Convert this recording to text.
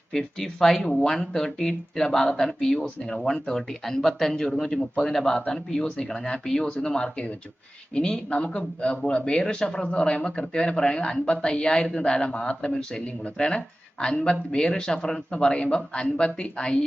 55,130-ന്റെ ഭാഗത്താണ് POC നിൽക്കുന്നത്. 130, 55,130-ന്റെ ഭാഗത്താണ് POC നിൽക്കണം. ഞാൻ POC എന്ന് മാർക്ക് ചെയ്ത് വെച്ചു. ഇനി നമുക്ക് ബെയറിഷ് റെഫറൻസ് എന്ന് പറയുമ്പോൾ കൃത്യമായി പറയുകയാണെങ്കിൽ 55,000-ന് താഴെ മാത്രമേ ഒരു സെല്ലിംഗ് ഉള്ളൂ. എത്രയാണ്? ബെയറിഷ് റെഫറൻസ് എന്ന് പറയുമ്പോൾ 55.